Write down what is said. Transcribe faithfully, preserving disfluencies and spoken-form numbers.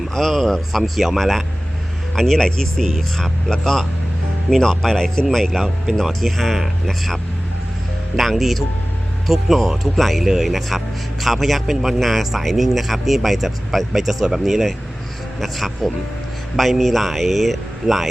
เออ ความเขียวมาแล้ว อันนี้ไหลที่สี่ครับ แล้วก็ มีหน่อปลายไหลขึ้นมาอีกแล้ว เป็นหน่อที่ห้านะครับ ด่างดีทุก ทุกหน่อทุกไหลเลยนะครับขาวพยัคฆ์เป็นบอลนาสายนิ่งนะครับ นี่ใบจะใบจะสวยแบบนี้เลย นะครับผม ใบมีหลายหลาย